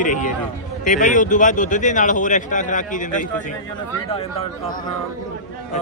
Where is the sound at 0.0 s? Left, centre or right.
Left.